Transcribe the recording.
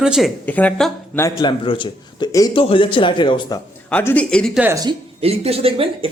রয়েছে, এখানে একটা নাইট ল্যাম্প রয়েছে। তো এই তো হয়ে যাচ্ছে লাইটের ব্যবস্থা। আর যদি এই দিকটায় আসি, এই দিকটা এসে দেখবেন।